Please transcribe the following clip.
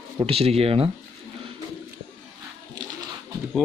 പൊട്ടിച്ചിരിക്കുകയാണ്. ഇതിപ്പോൾ.